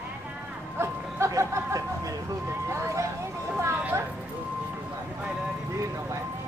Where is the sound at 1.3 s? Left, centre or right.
Right.